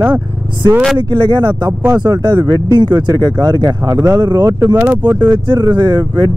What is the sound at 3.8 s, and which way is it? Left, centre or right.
Speech, right.